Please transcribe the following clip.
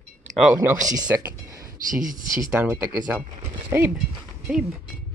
Oh no, she's sick. She's done with the gazelle. Babe, babe.